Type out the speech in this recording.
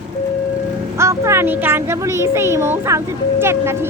ออกสถานีกาญจนบุรี4โมง37นาที